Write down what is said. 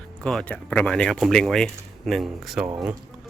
ก็จะประมาณนี้ครับ ผมเล็งไว้ 1 2